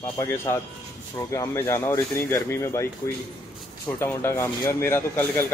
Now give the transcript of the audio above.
पापा के साथ प्रोग्राम में जाना और इतनी गर्मी में बाइक कोई छोटा मोटा काम नहीं है। और मेरा तो कल कल।